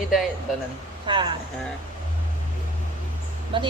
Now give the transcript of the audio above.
ได้ตอนนั้น ค่ะ ฮะ บัดนี้